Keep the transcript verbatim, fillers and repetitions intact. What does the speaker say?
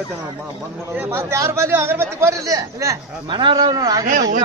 ಮತ್ತೆ ಯಾರ ಬಲ್ಲಿ ಅಗರಬತ್ತಿ ಕೊಡ್ರಿ ಇಲ್ಲಿ.